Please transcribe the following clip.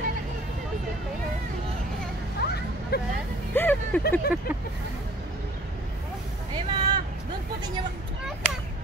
Emma, don't put in your...